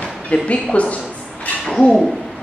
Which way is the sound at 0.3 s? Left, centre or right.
Left.